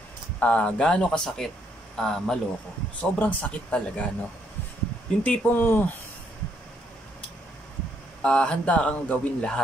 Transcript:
Gaano kasakit maloko? Sobrang sakit talaga, no? Yung tipong handa kang gawin lahat.